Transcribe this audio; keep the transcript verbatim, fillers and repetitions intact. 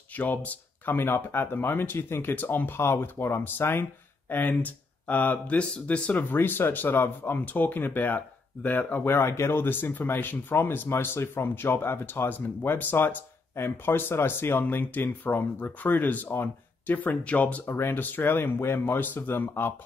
Jobs coming up at the moment? Do you think it's on par with what I'm saying? And uh, this, this sort of research that I've, I'm talking about, that uh, where I get all this information from is mostly from job advertisement websites and posts that I see on LinkedIn from recruiters on different jobs around Australia and where most of them are.